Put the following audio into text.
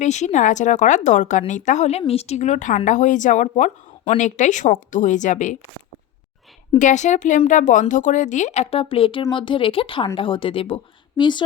বেশি নাড়াচাড়া করার দরকার নেই, তাহলে মিষ্টিগুলো ঠান্ডা হয়ে যাওয়ার পর অনেকটাই শক্ত হয়ে যাবে। গ্যাসের ফ্লেমটা বন্ধ করে দিয়ে একটা প্লেটের মধ্যে রেখে ঠান্ডা হতে দেব। মিশ্রণ।